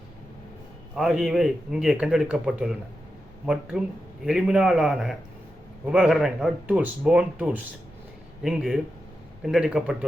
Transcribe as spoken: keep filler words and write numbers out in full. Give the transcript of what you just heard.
ஆகியவை இங்கே கண்டெடுக்கப்பட்டுள்ளன. மற்றும் எலும்பினாலான உபகரணங்கள், tools, phone tools இங்கு கண்டெடுக்கப்பட்டுள்ளன.